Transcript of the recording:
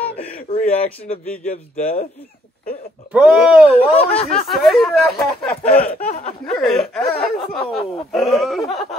Reaction to B Gibbs' death. Bro, why would you say that? You're an asshole, bro.